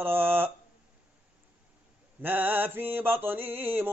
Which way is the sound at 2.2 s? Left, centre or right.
Right.